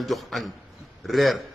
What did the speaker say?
Jox añ reer.